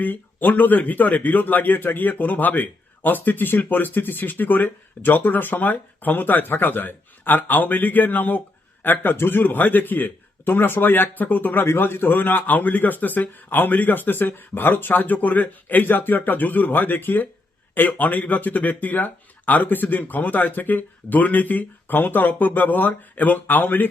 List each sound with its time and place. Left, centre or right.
0.0 s a man's voice: left